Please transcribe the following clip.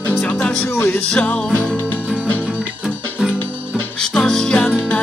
Все дальше уезжал. Что ж я